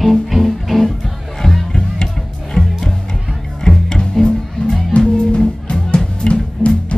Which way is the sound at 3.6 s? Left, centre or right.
Centre.